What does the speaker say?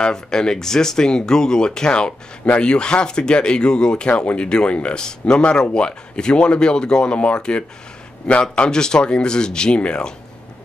An existing Google account. Now you have to get a Google account when you're doing this, no matter what. If you want to be able to go on the market, now I'm just talking, this is Gmail.